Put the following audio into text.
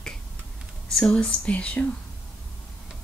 So special.